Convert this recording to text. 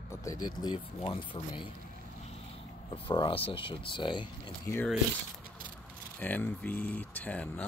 But they did leave one for me, or for us, I should say. And here is NV10,